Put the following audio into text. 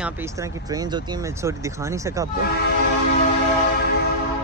यहाँ पे इस तरह की ट्रेन होती हैं, मैं सॉरी दिखा नहीं सका आपको।